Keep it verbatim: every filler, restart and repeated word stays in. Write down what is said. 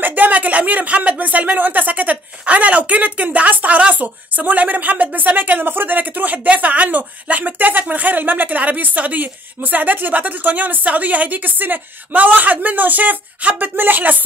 قدامك الأمير محمد بن سلمان وانت سكتت. أنا لو كنت كنت دعست على راسه. سمو الأمير محمد بن سلمان كان المفروض انك تروح تدافع عنه، لحم كتافك من خير المملكة العربية السعودية. المساعدات اللي بعتت لكم إياهم السعودية هيديك السنة ما واحد منهم شاف حبه ملح.